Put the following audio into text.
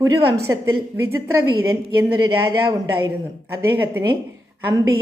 കുരുവംശത്തിൽ വിചിത്രവീര്യൻ എന്നൊരു രാജാവുണ്ടായിരുന്നു. അദ്ദേഹത്തിന് അംബിക